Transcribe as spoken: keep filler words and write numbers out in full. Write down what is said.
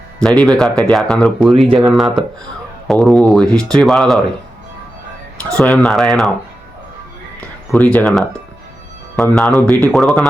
ನಡಿಬೇಕಾಕೈತಿ. ಯಾಕಂದ್ರೆ ಪೂರಿ ಜಗನ್ನಾಥ್ ಅವರು ಹಿಸ್ಟ್ರಿ ಭಾಳ ಅದಾವ್ರಿ. ಸ್ವಯಂ ನಾರಾಯಣ ಪುರಿ ಜಗನ್ನಾಥ್. ಒಮ್ಮೆ ನಾನು ಭೇಟಿ ಕೊಡ್ಬೇಕನ್ನ.